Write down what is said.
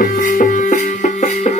(no speech)